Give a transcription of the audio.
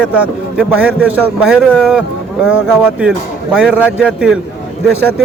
येतात ते बाहेर देशात, बाहेर गावातील, बाहेर राज्यातील, देशातील.